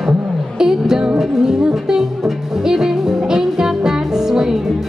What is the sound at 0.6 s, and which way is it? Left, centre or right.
Music, centre.